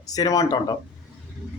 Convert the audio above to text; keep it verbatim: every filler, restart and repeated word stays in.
സ്ഥിരമായിട്ടുണ്ട്.